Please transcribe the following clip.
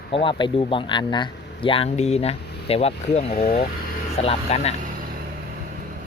เพราะว่าไปดูบางอันนะ ยางดีนะ แต่ว่าเครื่องโอ้โหสลับกันอะ